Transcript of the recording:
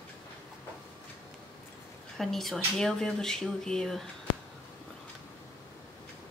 Gaat niet zo heel veel verschil geven.